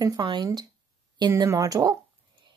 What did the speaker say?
Can find in the module.